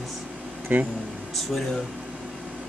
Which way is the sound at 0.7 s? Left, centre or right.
Right.